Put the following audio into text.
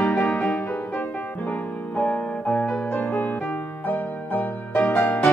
(no speech)